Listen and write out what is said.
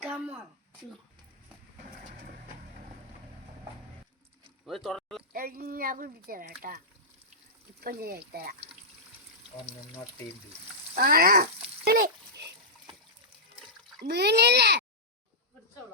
Come on. ഞാൻ കുളിപ്പിച്ചരാ കേട്ടാ, ഇപ്പം ശരിയാക്കി തരാം. വീണില്ലേ?